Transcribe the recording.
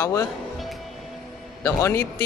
The only thing.